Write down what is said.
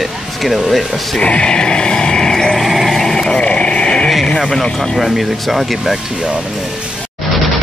Let's get it lit. Let's see. Oh, we ain't having no copyright music, so I'll get back to y'all in a minute.